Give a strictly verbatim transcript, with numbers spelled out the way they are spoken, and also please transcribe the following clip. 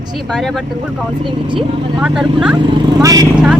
ఇచ్చి, భార్యాభర్తలు కూడా కౌన్సిలింగ్ ఇచ్చి, మా తరపున మా.